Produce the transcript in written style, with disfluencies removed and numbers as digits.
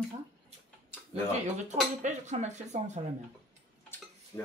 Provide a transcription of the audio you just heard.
내가 여기 턱이 뾰족하면 칠성 사람이야.